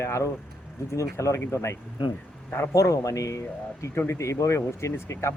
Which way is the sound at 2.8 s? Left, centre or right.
Left.